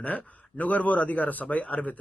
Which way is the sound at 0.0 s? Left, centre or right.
Left.